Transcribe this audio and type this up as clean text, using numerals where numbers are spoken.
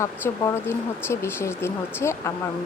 সবচেয়ে বড় দিন হচ্ছে, বিশেষ দিন হচ্ছে আমার।